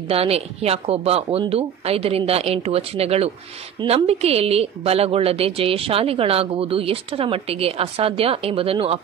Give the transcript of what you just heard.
ಇದ್ದಾನೆ. ಯಾಕೋಬ 1:5-8 ವಚನಗಳು. ನಂಬಿಕೆಯಲ್ಲಿ ಬಲಗೊಳ್ಳದೆ ಜಯಶಾಲಿಗಳಾಗುವುದು ಎಷ್ಟರ ಮಟ್ಟಿಗೆ ಅಸಾಧ್ಯ ಎಂಬುದನ್ನು.